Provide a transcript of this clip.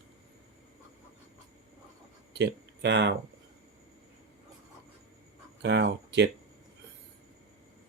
79 97